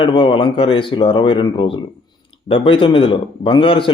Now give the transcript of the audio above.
బాబు అలంకార ఏసీలో 62 రోజులు. 79లో బంగారు.